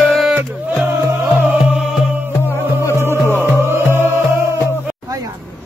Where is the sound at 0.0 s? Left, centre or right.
Centre.